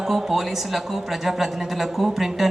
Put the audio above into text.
పోలీసులకు, ప్రజాప్రతినిధులకు, ప్రింట్.